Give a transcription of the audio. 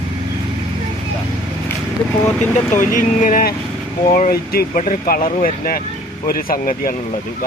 ഇത് പോത്തിന്റെ തൊലി ഇങ്ങനെ പോയിട്ട് ഇവിടെ ഒരു കളറ് വരുന്ന ഒരു സംഗതിയാണുള്ളത്.